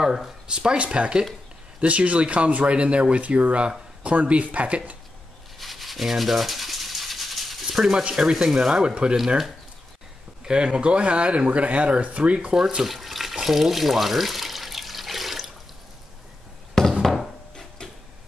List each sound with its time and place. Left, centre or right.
0.0 s speech: centre
0.5 s speech: right
5.6 s rub: centre
8.1 s speech: centre
8.7 s speech: right
10.4 s speech: right
12.5 s water tap: centre
17.0 s a sound: centre